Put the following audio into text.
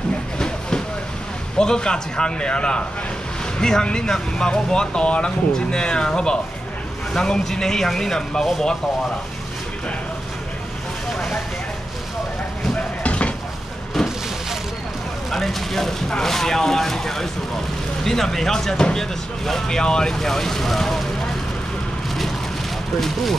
我阁加一项尔啦，彼项恁若毋捌，我无法度啊！人讲真的啊，好无？人讲真的，彼项你若毋捌，我无法度啊啦。按呢这边就是流标啊，你听有意思无？你若袂晓食，这边就是流标啊，你听有意思啦吼。北部。